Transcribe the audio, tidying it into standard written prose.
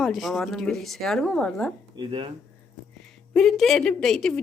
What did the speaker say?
Babanın bilgisayarı mı var lan? İden. Birinci elimdeydi.